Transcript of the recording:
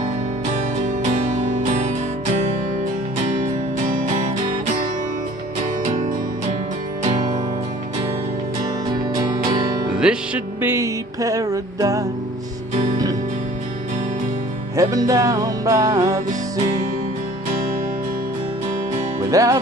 This should be paradise, heaven down by the sea, without.